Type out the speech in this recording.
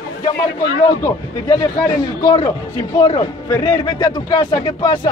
Ya marco el loco, te voy a dejar en el corro, sin porro. Ferrer, vete a tu casa, ¿qué pasa?